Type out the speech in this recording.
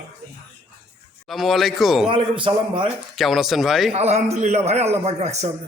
আসসালামু আলাইকুম। ওয়ালাইকুম সালাম ভাই। কেমন আছেন ভাই? আলহামদুলিল্লাহ ভাই, আল্লাহ পাক রাখছেন।